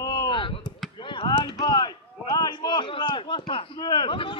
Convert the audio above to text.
Vai, vai! Vai, mostra! Para perceber!